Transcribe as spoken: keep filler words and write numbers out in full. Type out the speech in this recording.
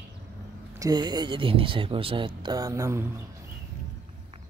Oke, jadi ini saya baru saya tanam.